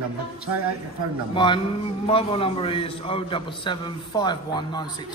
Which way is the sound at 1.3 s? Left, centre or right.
Centre.